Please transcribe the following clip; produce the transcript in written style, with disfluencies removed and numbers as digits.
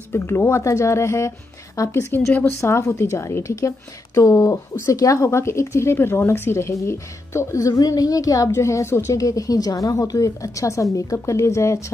उस पर ग्लो आता जा रहा है, आपकी स्किन जो है वो साफ़ होती जा रही है, ठीक है। तो उससे क्या होगा कि एक चेहरे पर रौनक सी रहेगी। तो ज़रूरी नहीं है कि आप जो है सोचें कि कहीं जाना हो तो एक अच्छा सा मेकअप कर लिया जाए, अच्छा।